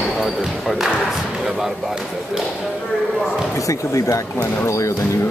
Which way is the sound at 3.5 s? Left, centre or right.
Left.